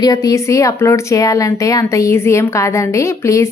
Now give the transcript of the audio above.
Video తీసి upload చేయాలంటే అంత ఈజీ ఏం కాదండి. ప్లీజ్.